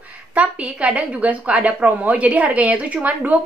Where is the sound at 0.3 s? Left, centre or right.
Right.